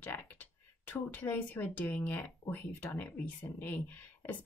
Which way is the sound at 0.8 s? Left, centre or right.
Left.